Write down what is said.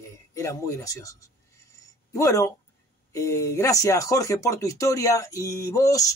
Eran muy graciosos. Y bueno, gracias Jorge por tu historia. Y vos,